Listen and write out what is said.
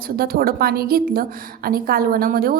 सुद्धा थोडं पाणी घेतलं आणि कालवणामध्ये.